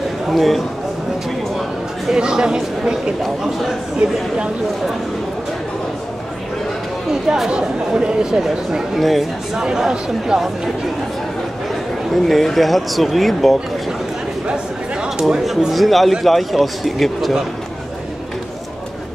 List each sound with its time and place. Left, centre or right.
0.3 s a man's voice: centre
2.1 s speech: centre
3.2 s a man's voice: centre
7.1 s speech: centre
9.6 s speech: centre
12.1 s a man's voice: centre
14.5 s a sound: centre
15.2 s a man's voice: centre